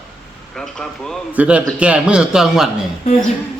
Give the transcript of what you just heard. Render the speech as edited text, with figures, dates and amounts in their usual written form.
ครับ ครับผม สิได้ไปแก้มือต่องวดนี่